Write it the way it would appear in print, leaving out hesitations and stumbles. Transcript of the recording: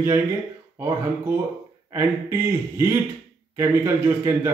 जाएंगे और हमको anti heat chemical जो इसके अंदर।